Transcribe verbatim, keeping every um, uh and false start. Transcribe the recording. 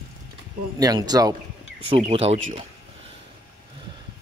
酿造树葡萄酒。